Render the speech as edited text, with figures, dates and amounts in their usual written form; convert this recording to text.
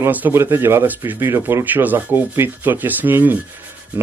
To budete dělat, tak spíš bych doporučil zakoupit to těsnění.